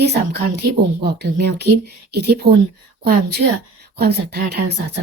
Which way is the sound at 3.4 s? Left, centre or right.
Right.